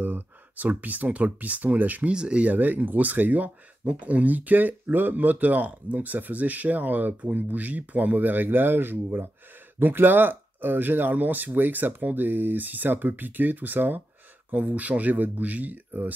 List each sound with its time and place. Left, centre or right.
0.0 s speech: right
2.1 s speech: centre
2.5 s speech: right